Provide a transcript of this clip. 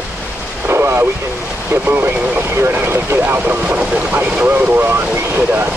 If we can get moving here and actually get out from this ice road we're on, we should